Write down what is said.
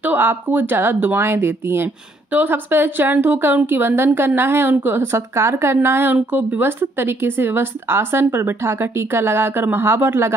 तो आपको वो ज़्यादा दुआएं देती हैं। तो सबसे पहले चरण धोकर उनकी वंदन करना है, उनको सत्कार करना है, उनको व्यवस्थित तरीके से व्यवस्थित आसन पर बिठाकर टीका लगाकर महावर लगा।